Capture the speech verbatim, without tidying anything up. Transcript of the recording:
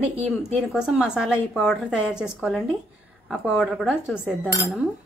ఈ దీనికోసం మసాలా ఈ పౌడర్ తయారు చేసుకోవాలండి. ఆ పౌడర్ కూడా చూసేద్దాం మనము.